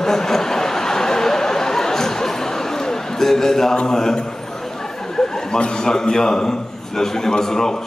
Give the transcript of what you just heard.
Der wäre der Hammer, ja. Manche sagen ja, ne? Vielleicht wenn ihr was raucht.